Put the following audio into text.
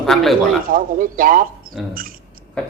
พักเลยบ่ล่ะ เขาก็เลยจับ เออเขา